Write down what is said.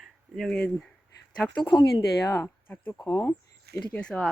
여기 작두콩인데요. 작두콩 이렇게 해서.